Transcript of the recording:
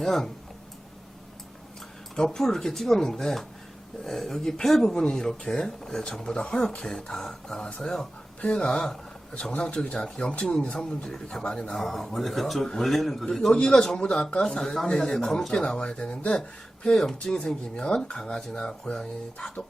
옆으로 이렇게 찍었는데 여기 폐 부분이 이렇게 전부 다 허옇게 다 나와서요. 폐가 정상적이지 않게 염증 있는 성분들이 이렇게 많이 나오고 있고요. 원래 그쪽 원래는 그게 여기가 전부 다 아까 좀더 까매야 된다는 거죠? 검게 나와야 되는데 폐에 염증이 생기면 강아지나 고양이 다 똑.